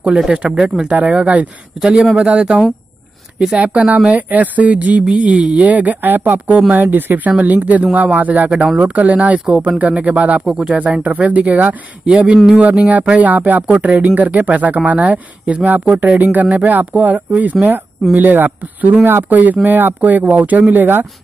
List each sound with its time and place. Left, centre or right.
0.3 s speech: centre
1.8 s a man's voice: centre
2.2 s speech: centre
10.4 s speech: centre; by 21.1 s right